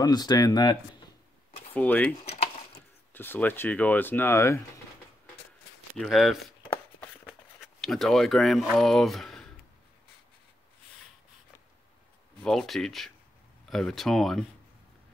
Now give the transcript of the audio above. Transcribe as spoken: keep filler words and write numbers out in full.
Understand that fully, just to let you guys know, you have a diagram of voltage over time.